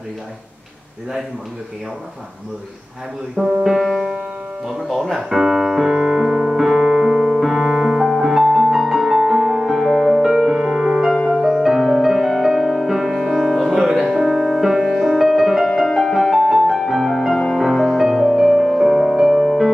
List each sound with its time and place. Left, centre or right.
3.6 s music: centre
5.1 s piano: centre
8.5 s music: centre
9.1 s music: right
9.7 s music: centre
10.0 s music: centre
18.2 s music: centre